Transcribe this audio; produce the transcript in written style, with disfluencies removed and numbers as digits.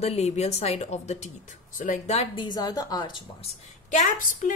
The labial side of the teeth. So like that, these are the arch bars. Cap splint.